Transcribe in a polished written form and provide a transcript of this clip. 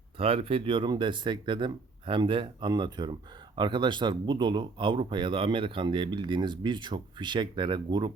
Tarif ediyorum, destekledim hem de anlatıyorum. Arkadaşlar bu dolu Avrupa ya da Amerikan diye bildiğiniz birçok fişeklere, grup